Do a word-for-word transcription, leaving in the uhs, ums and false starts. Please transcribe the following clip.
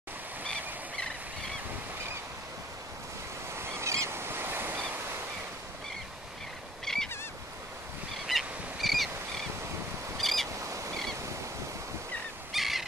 (no speech)